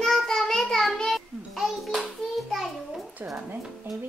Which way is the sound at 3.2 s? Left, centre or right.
Right.